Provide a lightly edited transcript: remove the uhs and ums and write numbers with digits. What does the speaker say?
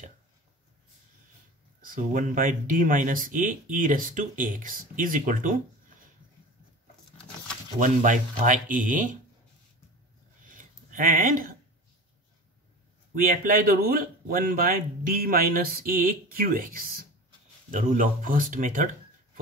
So 1 by d minus a e raised to ax is equal to 1 by phi a, and we apply the rule 1 by d minus a qx, the rule of first method.